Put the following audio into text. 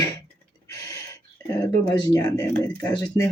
Бумажняними, кажуть, не.